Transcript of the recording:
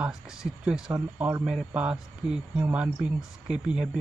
पास की सिचुएशन और मेरे पास की ह्यूमन बींग्स के बिहेवियर।